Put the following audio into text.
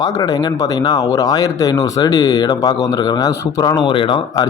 பார்க்குற இடம் எங்கேன்னு பார்த்தீங்கன்னா ஒரு 1500 சதுரடி இடம் பார்க்க வந்திருக்காங்க. சூப்பரான ஒரு இடம்.